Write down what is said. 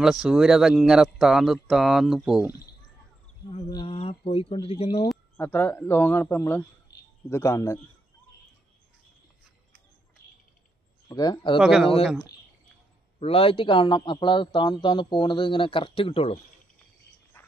നമ്മളെ സൂര്യതങ്ങനെ താന്ന് താന്ന് പോകും. അതാ പോയിക്കൊണ്ടിരിക്കുന്നു. അത്ര ലോങ്ങാണ് ഇപ്പം നമ്മൾ ഇത് കാണുന്നത്. ഓക്കെ, അതിപ്പോൾ ഫുള്ളായിട്ട് കാണണം. അപ്പോഴത് താന്ന് താന്ന് പോണത് ഇങ്ങനെ കറക്റ്റ് കിട്ടുള്ളൂ.